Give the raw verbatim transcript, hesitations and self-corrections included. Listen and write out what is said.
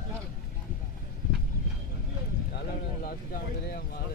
چل ہن لاسٹ چانس رہیا مال۔